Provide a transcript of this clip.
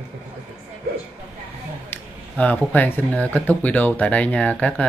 Phúc Khang xin kết thúc video tại đây nha các.